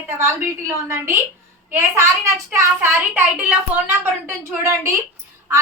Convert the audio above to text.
అవైలబిలిటీలో ఉందండి. ఏ శారీ నచ్చితే ఆ శారీ టైటిల్లో ఫోన్ నెంబర్ ఉంటుంది చూడండి.